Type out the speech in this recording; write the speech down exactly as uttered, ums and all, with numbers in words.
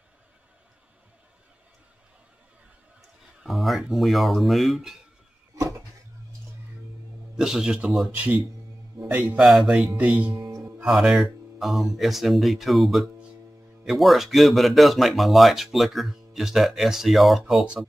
All right, and we are removed. This is just a little cheap eight five eight D hot air um, S M D tool, but it works good, but it does make my lights flicker, just that S C R pulse.